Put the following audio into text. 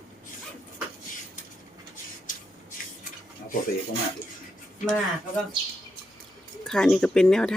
เอาปกติก็มาดิ มากำลัง ค่ะนี่ก็เป็นแนวทาง